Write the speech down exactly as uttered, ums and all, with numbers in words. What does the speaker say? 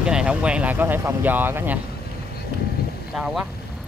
Cái này không quen là có thể phòng giò cả nhà. Đau quá.